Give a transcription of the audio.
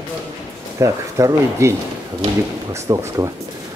Так, второй день Владивостокского.